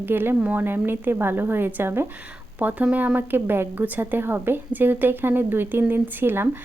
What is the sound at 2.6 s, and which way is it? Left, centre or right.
A woman's voice, right.